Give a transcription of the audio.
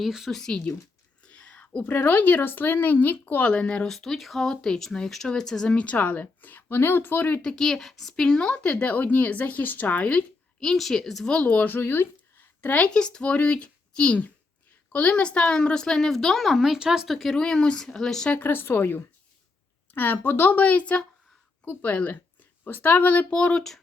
Сусідів. У природі рослини ніколи не ростуть хаотично, якщо ви це замічали. Вони утворюють такі спільноти, де одні захищають, інші зволожують, треті створюють тінь. Коли ми ставимо рослини вдома, ми часто керуємось лише красою. Подобається – купили. Поставили поруч.